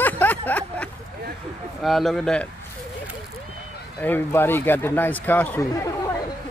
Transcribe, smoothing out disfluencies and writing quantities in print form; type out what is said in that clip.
Look at that. Everybody got the nice costume.